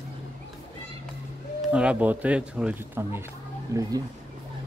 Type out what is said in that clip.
Работает, вроде там есть люди.